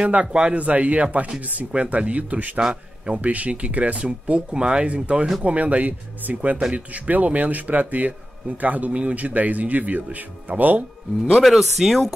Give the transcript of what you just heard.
Aquários aí a partir de 50 litros, tá? É um peixinho que cresce um pouco mais, então eu recomendo aí 50 litros pelo menos para ter um carduminho de 10 indivíduos, tá bom? Número 5,